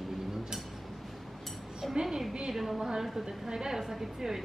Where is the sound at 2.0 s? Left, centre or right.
Centre.